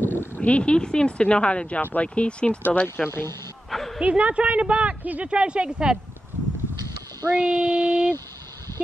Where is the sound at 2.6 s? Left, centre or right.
Left.